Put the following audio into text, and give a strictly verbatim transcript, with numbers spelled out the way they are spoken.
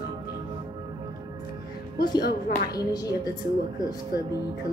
What's the overall energy of the Two of Cups for the